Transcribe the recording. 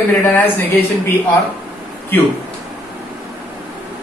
Be written as negation P or Q.